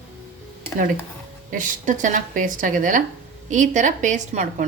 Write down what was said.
ನೋಡಿ, ಎಷ್ಟು ಚೆನ್ನಾಗಿ ಪೇಸ್ಟ್ ಆಗಿದೆ ಅಲ್ಲ. ಈ ಥರ ಪೇಸ್ಟ್ ಮಾಡ್ಕೊಂಡು.